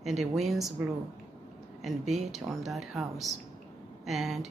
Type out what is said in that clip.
And the winds blew and beat on that house, and